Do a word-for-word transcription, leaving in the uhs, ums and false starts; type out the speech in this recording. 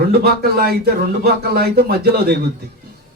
రెండు పక్కలు లాగితే రెండు పక్కలు లాగితే మధ్యలో తెగుద్ది.